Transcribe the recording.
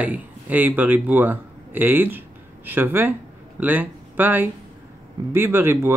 A בריבוע H שווה לפאי B בריבוע.